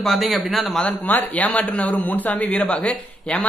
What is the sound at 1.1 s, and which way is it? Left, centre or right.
Speech, left.